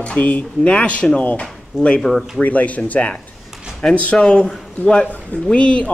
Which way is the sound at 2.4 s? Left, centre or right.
Left.